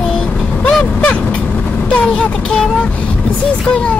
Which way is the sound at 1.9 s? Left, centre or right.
Centre.